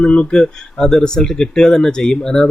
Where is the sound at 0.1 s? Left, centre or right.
Left.